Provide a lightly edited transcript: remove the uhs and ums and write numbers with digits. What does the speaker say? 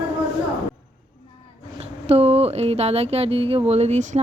তো এই দাদাকে আর দিদিকে বলে দিয়েছিলাম।